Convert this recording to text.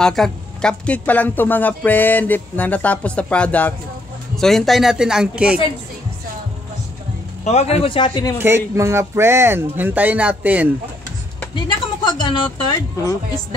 Cupcake pa lang to mga friend na natapos na product. So hintayin natin ang cake. Tawagan ko si ate ni mo. Cake mga friend, hintayin natin. Di na ka mukhag ano third? Isda.